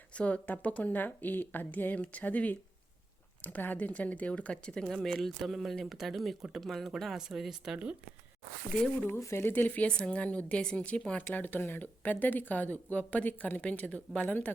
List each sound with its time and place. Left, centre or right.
0.1 s speech: left; by 7.8 s centre
9.0 s speech: left; by 11.0 s centre
11.2 s speech: left